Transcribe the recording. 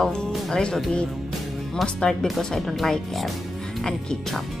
A little bit mustard because I don't like it, and ketchup.